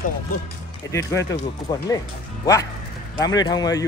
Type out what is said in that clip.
Edit गयो त कुपनले। वाह, राम्रै ठाउँमा।